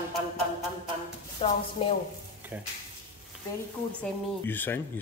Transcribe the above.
Strong smell. Okay. Very good, same me. You same? You